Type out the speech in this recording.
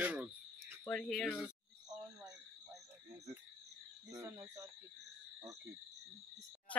For hair also. All wild, wild orchid. This one also orchid. Orchid.